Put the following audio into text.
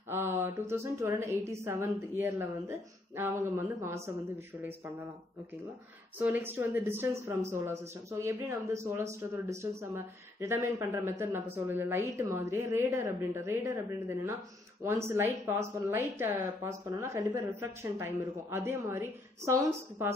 2287th இயரில் வந்து அவங்க வந்து மார்ஸை வந்து விஷுவலைஸ் பண்ணலாம், ஓகேங்களா? ஸோ நெக்ஸ்ட் வந்து distance from solar system. So எப்படி நம்ம வந்து சோலார் சிஸ்டத்தோட டிஸ்டன்ஸ் நம்ம டிட்டர்மைன் பண்ணுற மெத்தட் நான் இப்போ சொல்லல. லைட் மாதிரியே ரேடர் அப்படின்றது என்னன்னா, once light pass பண்ணோம்னா கண்டிப்பாக ரிஃப்ளெக்ஷன் டைம் இருக்கும். அதே மாதிரி சவுண்ட்ஸ் பாஸ்.